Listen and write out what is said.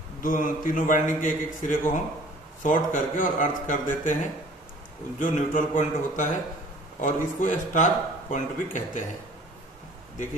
तीनों वाइंडिंग के एक एक सिरे को हम शॉर्ट करके और अर्थ कर देते हैं, जो न्यूट्रल पॉइंट होता है, और इसको स्टार पॉइंट भी कहते हैं। देखिए।